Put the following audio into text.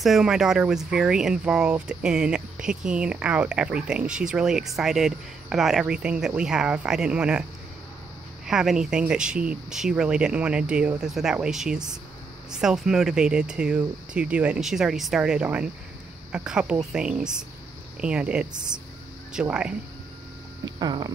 So my daughter was very involved in picking out everything. She's really excited about everything that we have. I didn't want to have anything that she really didn't want to do, so that way she's self-motivated to do it. And she's already started on a couple things, and it's July.